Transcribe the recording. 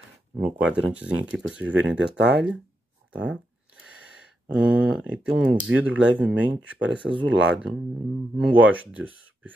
No quadrantezinho aqui para vocês verem o detalhe, tá? E tem um vidro levemente, parece azulado. Não gosto disso.